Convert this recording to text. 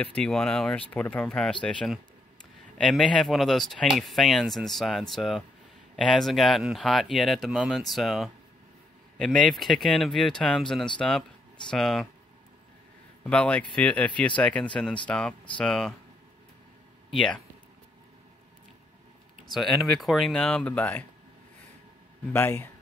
51 hours, portable power station. It may have one of those tiny fans inside, so it hasn't gotten hot yet at the moment, so it may have kicked in a few times and then stop. So about like a few seconds and then stop. So yeah. So end of recording now. Bye-bye. Bye.